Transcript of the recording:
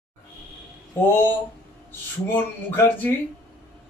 ও Suman Mukherjee.